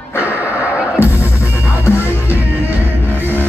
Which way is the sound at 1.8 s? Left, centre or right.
Left.